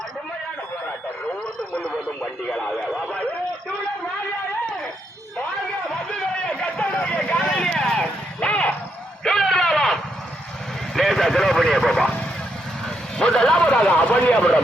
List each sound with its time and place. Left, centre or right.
2.5 s speech: centre
6.1 s a sound: centre
7.4 s vehicle: centre
8.4 s a sound: left
9.2 s a sound: centre
10.9 s vehicle: centre
13.1 s vehicle: centre
13.9 s speech: left
14.3 s speech: centre